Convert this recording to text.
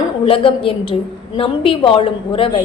உலகம் என்று நம்பி வாழும் உறவை.